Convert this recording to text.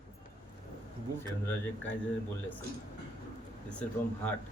शिवेंद्रराजे काय जरी बोलले असेल, this is from heart.